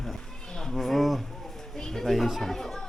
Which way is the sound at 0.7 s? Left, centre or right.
Centre.